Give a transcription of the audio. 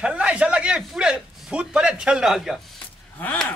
खेलना ऐसा लगे पूरे भूत प्रेत खेल रहल या। हाँ।